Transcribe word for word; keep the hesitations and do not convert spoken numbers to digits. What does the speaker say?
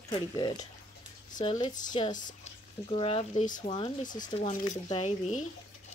Pretty good. So let's just grab this one. This is the one with the baby.